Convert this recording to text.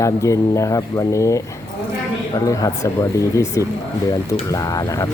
ามเย็นนะครับ วันนี้ พฤหัสบดีที่ 10 เดือนตุลานะครับ